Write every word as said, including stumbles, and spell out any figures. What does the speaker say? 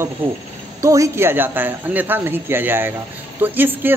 हो तो ही किया जाता है, अन्यथा नहीं किया जाएगा। तो इस केस।